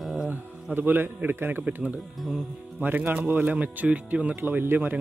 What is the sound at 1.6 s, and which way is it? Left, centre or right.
Speech, right.